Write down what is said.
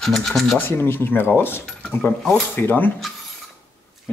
Und dann können das hier nämlich nicht mehr raus. Und beim Ausfedern,